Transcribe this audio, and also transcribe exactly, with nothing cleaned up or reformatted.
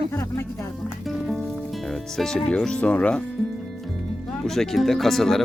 Tarafına gider bu. Evet, seçiliyor. Sonra bu şekilde kasalara.